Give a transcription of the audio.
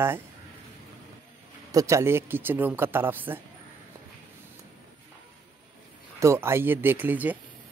है। तो चलिए किचन रूम का तरफ से, तो आइए देख लीजिए।